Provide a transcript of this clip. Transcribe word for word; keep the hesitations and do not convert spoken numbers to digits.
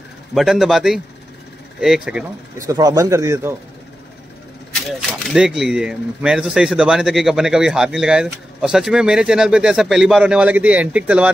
Button दबाते ही, एक second, इसको थोड़ा बंद कर दीजिए तो हाँ, देख लीजिए, मैंने तो सही से दबाने तक एक अपने कभी हाथ नहीं लगाया। और सच में मेरे चैनल पे तो ऐसा पहली बार होने वाला कि एंटिक तलवार।